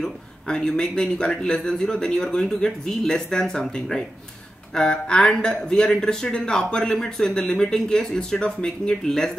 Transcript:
I mean you make the inequality less than 0, then you are going to get v less than something, right? And we are interested in the upper limit. So in the limiting case, instead of making it less